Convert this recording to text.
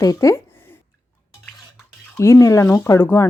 అయితే ఈ నీళ్ళను కడుగు.